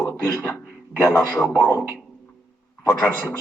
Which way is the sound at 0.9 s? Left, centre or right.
Left.